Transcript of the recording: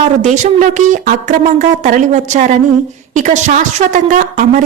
వారు దేశంలోకి అక్రమంగా తరలివచ్చారని, ఇక శాశ్వతంగా.